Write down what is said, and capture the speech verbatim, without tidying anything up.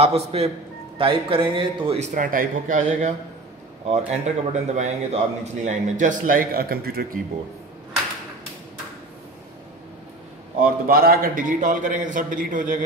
आप उस पर टाइप करेंगे तो इस तरह टाइप होकर आ जाएगा और एंटर का बटन दबाएंगे तो आप निचली लाइन में, just like a computer keyboard। और दोबारा अगर डिलीट ऑल करेंगे तो सब डिलीट हो जाएगा।